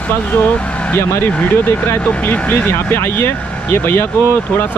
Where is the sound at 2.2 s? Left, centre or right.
Left.